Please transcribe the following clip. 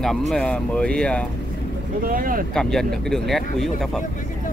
Ngắm mới cảm nhận được cái đường nét quý của tác phẩm.